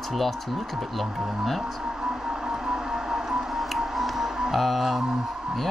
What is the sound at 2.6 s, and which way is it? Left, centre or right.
Train, centre.